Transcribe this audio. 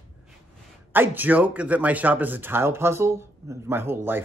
I joke that my shop is a tile puzzle. My whole life.